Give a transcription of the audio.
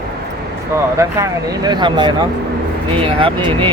ก็ด้านข้างอันนี้ไม่ได้ทำอะไรเนาะ นี่นะครับนี่นี่